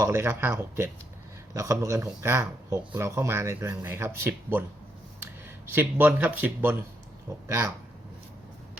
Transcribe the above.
อกเลยครับ5 6 7เราคำนวณกัน6 9 6เราเข้ามาในตำแหน่งไหนครับ10บน10บนครับ10บน6 9